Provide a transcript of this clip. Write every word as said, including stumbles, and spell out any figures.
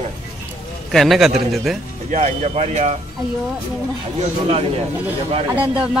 அக்கா, என்னக்கா தெரிஞ்சது? ஐயா இங்க பாரியா. ஐயோ ஐயோ சொல்லாதீங்க, இங்க பாருங்க. அந்த.